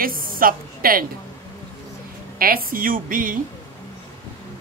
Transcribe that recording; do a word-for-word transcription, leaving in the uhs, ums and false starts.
Subtend, S U B.